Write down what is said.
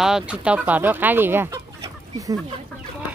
Chỉ tao bỏ đồ cái gì vậy?